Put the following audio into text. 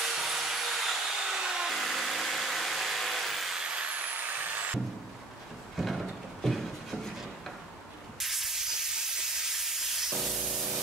(no speech)